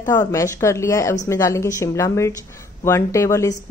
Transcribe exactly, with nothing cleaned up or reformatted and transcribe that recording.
था और मैश कर लिया है। अब इसमें डालेंगे शिमला मिर्च one table spoon.